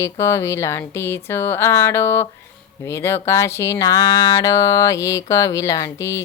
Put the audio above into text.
एक विलांटीच आड, वेद काशी नाड एक विलांटी.